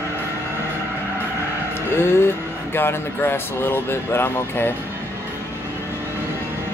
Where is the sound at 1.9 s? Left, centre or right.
Left.